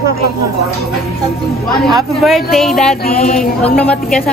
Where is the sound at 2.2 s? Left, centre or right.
Centre.